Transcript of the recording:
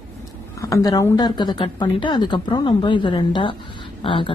அந்த ரவுண்டாக இருக்கிறத கட் பண்ணிவிட்டு அதுக்கப்புறம் நம்ம இதை ரெண்டாக கட்.